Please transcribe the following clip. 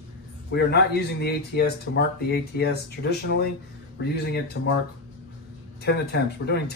We are not using the ATS to mark the ATS traditionally. We're using it to mark 10 attempts. We're doing